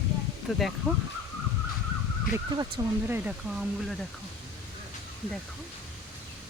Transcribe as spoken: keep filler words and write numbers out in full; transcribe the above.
তো দেখো, দেখতে পাচ্ছ বন্ধুরা, এই দেখো আমগুলো, দেখো দেখো।